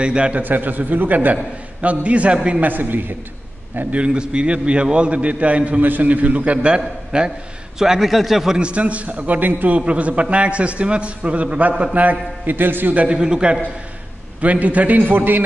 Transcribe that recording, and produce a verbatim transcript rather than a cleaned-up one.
Like that, et cetera. So if you look at that, now these have been massively hit. And during this period, we have all the data information if you look at that, right? So agriculture, for instance, according to Professor Patnaik's estimates, Professor Prabhat Patnaik, he tells you that if you look at twenty thirteen fourteen,